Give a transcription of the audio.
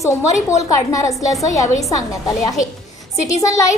सोमवारी पोल काढणार असल्याचं यावेळी सांगण्यात आले आहे. Citizen live.